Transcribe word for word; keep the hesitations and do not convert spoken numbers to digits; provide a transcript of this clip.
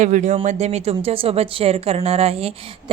व्हिडिओमध्ये मी तुमच्यासोबत शेअर करणार आहे.